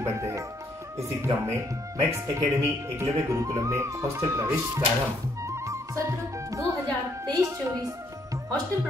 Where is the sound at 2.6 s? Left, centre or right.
Right.